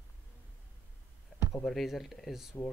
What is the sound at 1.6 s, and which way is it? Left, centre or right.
Speech, centre.